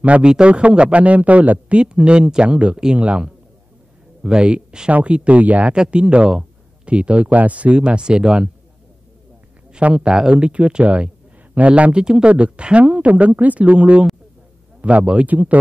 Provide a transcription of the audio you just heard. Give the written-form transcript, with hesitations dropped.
Mà vì tôi không gặp anh em tôi là Tít nên chẳng được yên lòng. Vậy sau khi từ giã các tín đồ thì tôi qua xứ Macedon. Song tạ ơn Đức Chúa Trời, Ngài làm cho chúng tôi được thắng trong Đấng Christ luôn luôn. Và bởi chúng tôi.